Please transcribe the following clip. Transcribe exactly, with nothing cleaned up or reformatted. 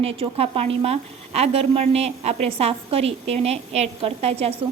અને ચોખ્ખા પાણીમાં આ ગરમરને આપણે સાફ કરી તેને એડ કરતા જઈશું.